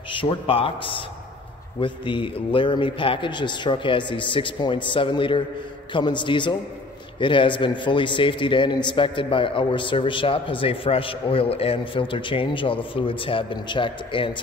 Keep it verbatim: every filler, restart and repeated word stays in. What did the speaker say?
Short box with the Laramie package. This truck has the six point seven liter Cummins diesel. It has been fully safetied and inspected by our service shop, has a fresh oil and filter change. All the fluids have been checked and